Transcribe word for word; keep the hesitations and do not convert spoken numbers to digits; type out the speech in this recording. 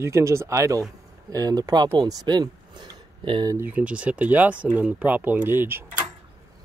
You can just idle and the prop won't spin, and you can just hit the gas and then the prop will engage.